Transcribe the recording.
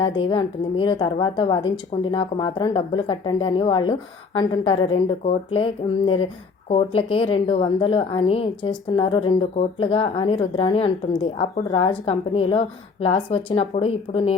దేవి అంటుంది. మీరు తర్వాత వాదించుకోండి, నాకు మాత్రం డబ్బులు కట్టండి అని వాళ్ళు అంటుంటారు. 2 కోట్లకే 200 అని చేస్తున్నారు, 2 కోట్లుగా అని రుద్రాణి అంటుంది. అప్పుడు రాజ్ కంపెనీలో లాస్ వచ్చినప్పుడు ఇప్పుడు.